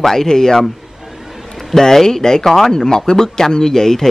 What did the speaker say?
Vậy thì để có một cái bức tranh như vậy.